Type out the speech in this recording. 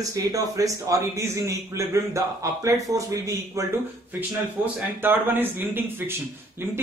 State of rest or it is in equilibrium, the applied force will be equal to frictional force. And third one is limiting friction. Limiting